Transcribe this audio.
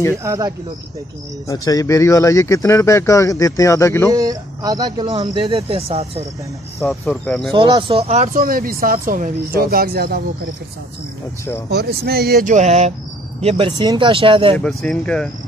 ये आधा किलो की पैकिंग है ये। अच्छा, ये बेरी वाला ये कितने रुपए का देते हैं आधा किलो? ये आधा किलो हम दे देते हैं 700 रुपए में। 700 रुपए में। 1600, 800 में भी, 700 में भी, जो गाहक ज्यादा वो करे फिर 700 में। अच्छा। और इसमें ये जो है ये बरसीन का शहद है। ये बरसीन का है।